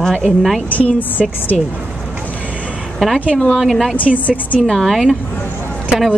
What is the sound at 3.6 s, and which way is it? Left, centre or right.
Speech, centre.